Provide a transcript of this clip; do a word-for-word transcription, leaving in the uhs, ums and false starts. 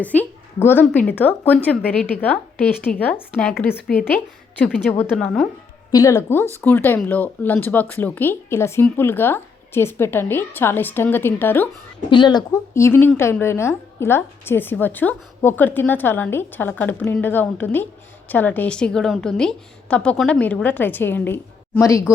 గోధుమ పిండితో కొంచెం వెరైటీగా టేస్టీగా స్నాక్ రెసిపీ అయితే చూపించబోతున్నాను. పిల్లలకు స్కూల్ టైంలో లంచ్ బాక్స్లోకి ఇలా సింపుల్గా చేసి పెట్టండి, చాలా ఇష్టంగా తింటారు. పిల్లలకు ఈవినింగ్ టైంలో అయినా ఇలా చేసి ఇవ్వచ్చు. ఒక్కటి తిన్నా చాలండి, చాలా కడుపు నిండుగా ఉంటుంది, చాలా టేస్టీగా కూడా ఉంటుంది. తప్పకుండా మీరు కూడా ట్రై చేయండి. మరి.